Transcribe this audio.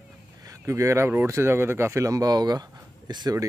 क्योंकि अगर आप रोड से जाओगे तो काफ़ी लंबा होगा, इससे बढ़िया।